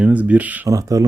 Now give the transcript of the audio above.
Bir anahtarlı.